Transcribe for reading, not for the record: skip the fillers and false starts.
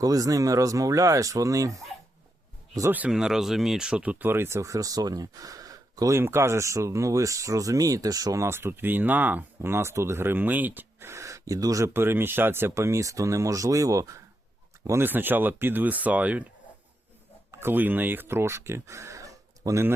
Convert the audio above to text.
Коли з ними розмовляєш, вони зовсім не розуміють, що тут твориться в Херсоні. Коли їм кажеш, що ну ви ж розумієте, що у нас тут війна, у нас тут гримить, і дуже переміщатися по місту неможливо, вони спочатку підвисають, клине їх трошки. Вони не